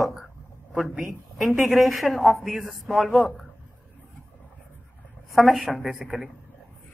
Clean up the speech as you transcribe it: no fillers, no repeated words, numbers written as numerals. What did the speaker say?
Would be integration of these small work, summation basically.